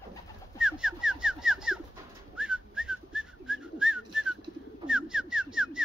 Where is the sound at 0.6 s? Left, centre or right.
Centre.